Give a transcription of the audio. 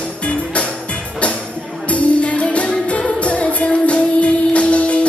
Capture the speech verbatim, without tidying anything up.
Damphu बजाउँदै।